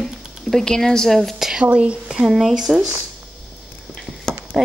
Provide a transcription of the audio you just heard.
Beginners of Telekinesis.